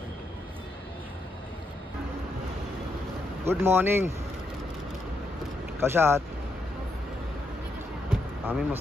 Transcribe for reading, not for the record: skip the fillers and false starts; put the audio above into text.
Good morning, कशा आहात? आम्ही मस्त.